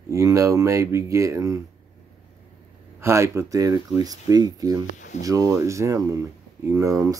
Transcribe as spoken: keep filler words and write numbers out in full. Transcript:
You know, maybe getting, hypothetically speaking, George Zimmerman. You know what I'm